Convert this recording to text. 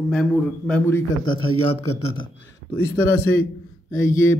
Memory करता था, याद करता था। तो इस तरह से ये।